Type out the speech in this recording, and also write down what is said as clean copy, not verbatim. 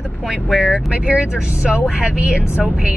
The point where my periods are so heavy and so painful.